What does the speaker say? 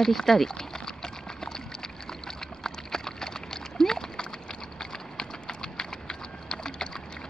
したり。ね。